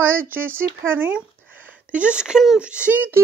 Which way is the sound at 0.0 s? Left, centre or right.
Right.